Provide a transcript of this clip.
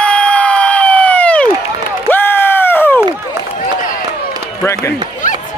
Woo! Brecken.